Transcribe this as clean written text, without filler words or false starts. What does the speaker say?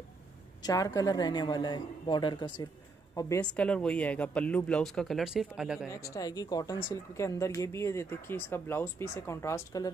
4 colour रहने वाला है बॉर्डर का सिर्फ, और बेस कलर वही आएगा, पल्लू ब्लाउज का कलर सिर्फ अलग आएगा। नेक्स्ट आएगी कॉटन सिल्क के अंदर, ये भी है, देखिए इसका ब्लाउज पीस है कॉन्ट्रास्ट कलर।